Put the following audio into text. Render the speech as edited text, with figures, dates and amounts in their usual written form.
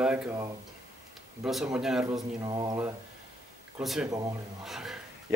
A byl jsem hodně nervózní, no, ale kluci mi pomohli. No.